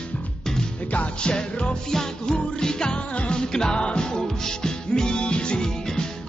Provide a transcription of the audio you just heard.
Kačerov jak hurikán k nám už míří.